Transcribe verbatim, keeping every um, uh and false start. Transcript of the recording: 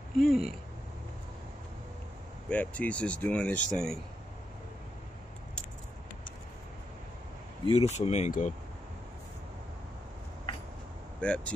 Hmm. Baptiste is doing his thing. Beautiful mango. Baptiste.